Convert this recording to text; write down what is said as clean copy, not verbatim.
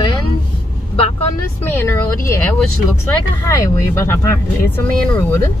Back on this main road here, which looks like a highway, but apparently it's a main road.